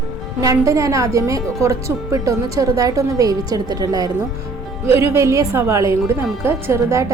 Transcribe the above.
ഞണ്ട് ഞാൻ ആദ്യമേ കുറച്ച് ഉപ്പിട്ടൊന്ന് ചെറുതായിട്ടൊന്ന് വേവിച്ചെടുത്തിട്ടുണ്ടായിരുന്നു. ഒരു വലിയ സവാളയും കൂടി നമുക്ക് ചെറുതായിട്ട്